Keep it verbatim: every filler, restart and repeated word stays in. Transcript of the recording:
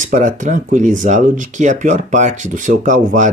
Para tranquilizá-lo de que a pior parte do seu calvário.